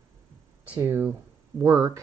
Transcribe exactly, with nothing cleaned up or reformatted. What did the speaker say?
to work.